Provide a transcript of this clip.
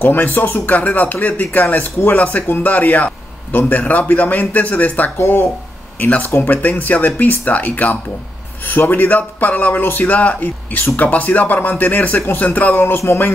Comenzó su carrera atlética en la escuela secundaria, donde rápidamente se destacó en las competencias de pista y campo. Su habilidad para la velocidad y su capacidad para mantenerse concentrado en los momentos.